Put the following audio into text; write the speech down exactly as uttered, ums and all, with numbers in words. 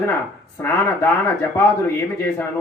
స్నాన దాన జపాదులు ఏమి చేసినను.